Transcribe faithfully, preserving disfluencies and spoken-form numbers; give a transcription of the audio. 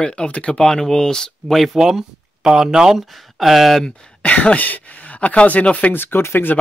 Of the Combiner Wars Wave one, bar none. Um, I can't say enough things, good things about.